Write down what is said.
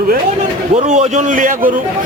গরু ওজন লিয়া গরু।